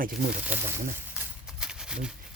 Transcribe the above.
จากมือกับกลับบ้านมันนะ เบิ่ง